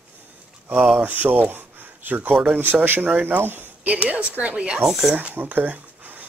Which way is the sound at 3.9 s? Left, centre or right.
Right.